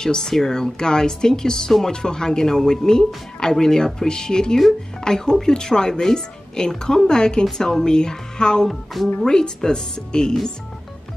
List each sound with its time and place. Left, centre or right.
0.0 s speech: centre